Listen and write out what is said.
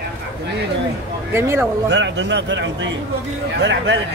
جميلة والله. زرع دماغ، زرع نظيف، زرع بلدي.